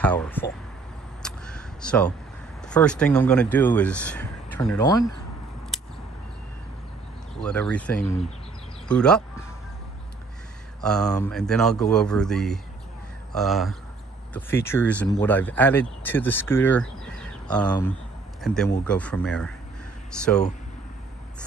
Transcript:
Powerful. So the first thing I'm going to do is turn it on, let everything boot up, and then I'll go over the features and what I've added to the scooter, and then we'll go from there. So.